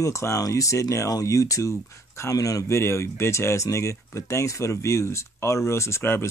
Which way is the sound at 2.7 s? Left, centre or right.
Left.